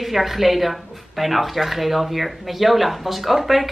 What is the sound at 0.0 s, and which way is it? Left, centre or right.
Speech, centre.